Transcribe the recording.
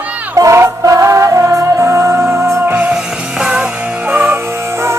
Pa, pa, ra, ra.